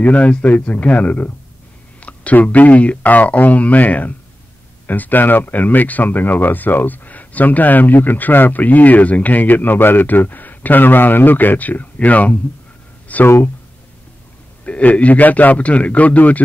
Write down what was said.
United States and Canada to be our own man and stand up and make something of ourselves. Sometimes you can try for years and can't get nobody to turn around and look at you, you know. So you got the opportunity. Go do it.